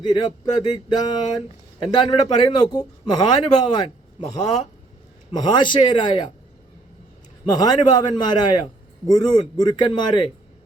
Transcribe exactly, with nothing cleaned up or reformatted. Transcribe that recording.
രുധിരപ്രതിഗ്ധാൻ. എന്താണ് ഇവിടെ പറയുന്നത് നോക്കൂ. മഹാനുഭാവാൻ, മഹാ മഹാശയരായ മഹാനുഭാവന്മാരായ ഗുരുൻ, ഗുരുക്കന്മാരെ.